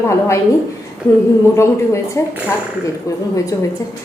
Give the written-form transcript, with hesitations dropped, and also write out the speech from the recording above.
ভালো হয়নি, মোটামুটি হয়েছে, থাক যেরকম হয়েছে হয়েছে।